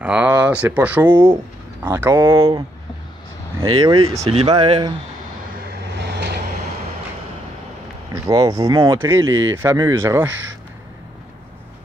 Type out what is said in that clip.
Ah, c'est pas chaud. Encore. Eh oui, c'est l'hiver. Je vais vous montrer les fameuses roches.